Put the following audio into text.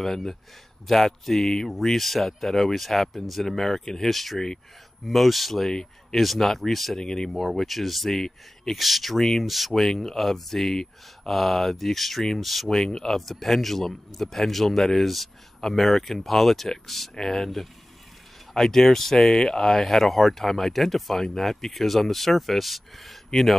That the reset that always happens in American history mostly is not resetting anymore, which is the extreme swing of the pendulum that is American politics. And I dare say I had a hard time identifying that because on the surface,